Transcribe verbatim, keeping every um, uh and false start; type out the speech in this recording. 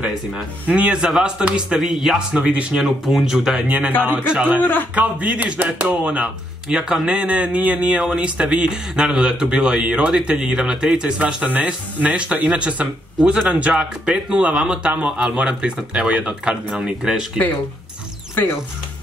Prezime. Nije za vas, to niste vi, jasno vidiš njenu punđu da je njene naočale. Kao vidiš da je to ona. Ja kao ne, ne, nije, nije, ovo niste vi. Naravno da je tu bilo i roditelji i ravnateljica i svašta nešto. Inače sam uzoran đak, pet nula vamo tamo, ali moram priznat, evo jedna od kardinalnih greški. Fail. Fail.